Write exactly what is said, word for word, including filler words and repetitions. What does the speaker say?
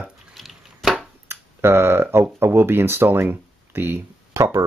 Uh, I'll, I will be installing the proper